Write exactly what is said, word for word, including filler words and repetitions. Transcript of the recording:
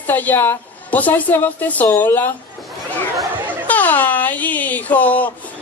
Hasta allá. Pues ahí se va usted sola. Ay, hijo.